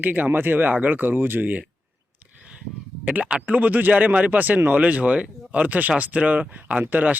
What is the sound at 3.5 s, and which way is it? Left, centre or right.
Speech, right.